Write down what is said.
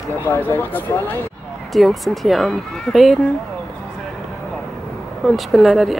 Die Jungs sind hier am Reden. Und ich bin leider die